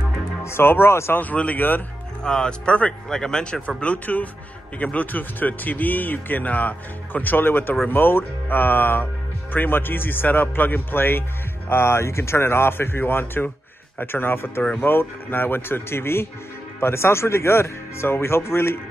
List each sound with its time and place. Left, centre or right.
0.4 s speech: left
1.3 s speech: left
3.6 s speech: left